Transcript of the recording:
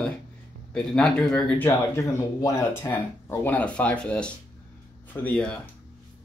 They did not do a very good job. I'd give them a 1 out of 10 or 1 out of 5 for this. For the